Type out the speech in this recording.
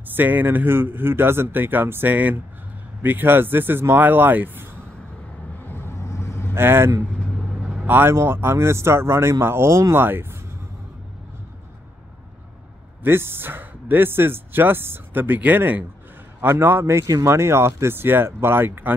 sane and who doesn't think I'm sane, because this is my life. And I'm going to start running my own life. This is just the beginning. I'm not making money off this yet, but I'm